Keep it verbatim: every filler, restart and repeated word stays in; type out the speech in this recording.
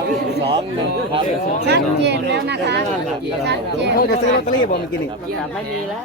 สองหนึ่งครับ ชัดเจนแล้วนะคะ ชัดเจน เขาจะซื้อลอตเตอรี่บ่เมื่อกี้นี่ ไม่มีแล้ว